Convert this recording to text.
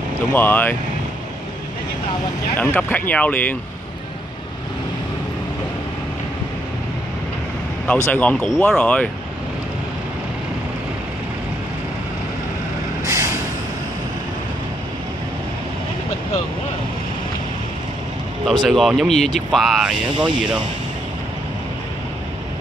Đúng rồi. Đẳng cấp khác nhau liền. Tàu Sài Gòn cũ quá rồi. Bình thường quá. Tàu Sài Gòn giống như chiếc phà vậy, có gì đâu.